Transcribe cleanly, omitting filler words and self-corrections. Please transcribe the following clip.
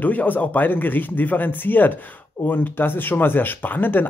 Durchaus auch bei den Gerichten differenziert. Und das ist schon mal sehr spannend, denn